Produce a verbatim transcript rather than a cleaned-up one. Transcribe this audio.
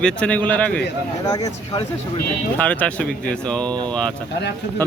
বেচছেন এগুলোর আগে? এর আগে সাড়ে চারশো করে বিক্রি। সাড়ে চারশো বিক্রি হয়েছে। ও আচ্ছা।